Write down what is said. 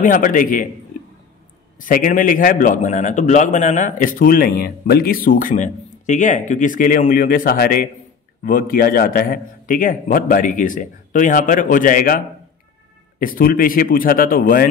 अब यहाँ पर देखिए सेकंड में लिखा है ब्लॉक बनाना, तो ब्लॉक बनाना स्थूल नहीं है बल्कि सूक्ष्म है, ठीक है, क्योंकि इसके लिए उंगलियों के सहारे वर्क किया जाता है, ठीक है, बहुत बारीकी से। तो यहाँ पर हो जाएगा स्थूल पेशी पूछा था तो 1।